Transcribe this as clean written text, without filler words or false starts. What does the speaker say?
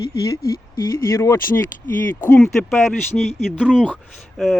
І рочник, і кум теперішній, і друг.